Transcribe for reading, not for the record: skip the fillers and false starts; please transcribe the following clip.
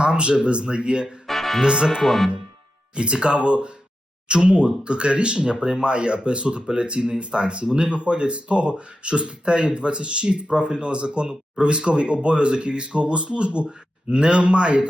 Сам же визнає незаконним. І цікаво, чому таке рішення приймає суд апеляційної інстанції. Вони виходять з того, що статтею 26 профільного закону про військовий обов'язок і військову службу немає.